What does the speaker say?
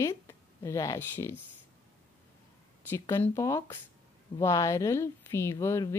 Rashes. Chickenpox, viral fever.